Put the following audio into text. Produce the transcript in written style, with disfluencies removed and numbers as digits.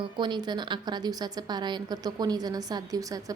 कोणी जण 11 दिवसाचं पारायण करतं, कोणी जण 7 दिवसाचं.